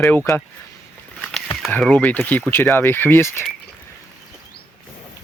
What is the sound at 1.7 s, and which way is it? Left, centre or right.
Speech, centre.